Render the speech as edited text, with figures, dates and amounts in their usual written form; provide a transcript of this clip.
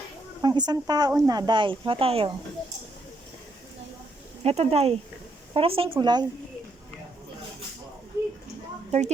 Pang isang tao na, Day. Kuha tayo. Ito, Day. Para sa kulay. 30.